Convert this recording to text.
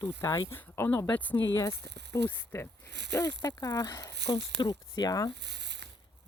Tutaj on obecnie jest pusty. To jest taka konstrukcja.